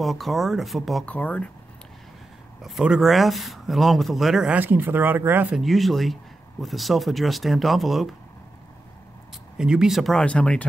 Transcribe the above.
Card, a football card, a photograph, along with a letter asking for their autograph, and usually with a self-addressed stamped envelope. And you'd be surprised how many times.